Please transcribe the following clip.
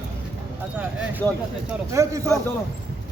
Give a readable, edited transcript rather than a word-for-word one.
আচ্ছা, ঠিক আছে, চলো। এই তুই চল। চলো।